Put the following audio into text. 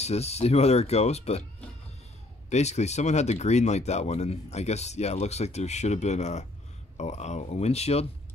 See whether it goes, but basically someone had to green light that one, and I guess, yeah, it looks like there should have been a windshield.